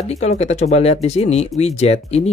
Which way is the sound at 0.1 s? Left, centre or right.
Left.